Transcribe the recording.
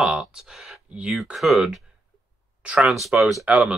You could transpose elements.